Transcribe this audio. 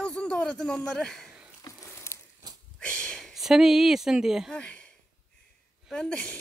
Uzun doğradın onları. Seni iyisin diye. Ben de.